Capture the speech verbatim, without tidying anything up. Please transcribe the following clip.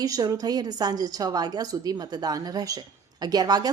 શરૂ થઈ અને સાંજે છ વાગ્યા સુધી મતદાન રહેશે. અગિયાર વાગ્યા.